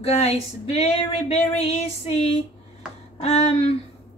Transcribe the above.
Guys, very, very easy.